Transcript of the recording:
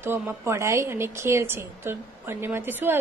તો આમાં પઢાઈ અને ખેલ છે, તો બંનેમાંથી શું?